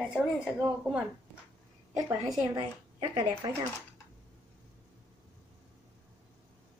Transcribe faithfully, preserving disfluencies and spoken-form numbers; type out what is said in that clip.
Là số Ninjago của mình. Các bạn hãy xem đây, rất là đẹp phải không?